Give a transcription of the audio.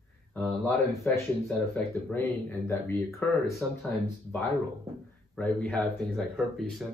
A lot of infections that affect the brain and that reoccur is sometimes viral, right? We have things like herpes.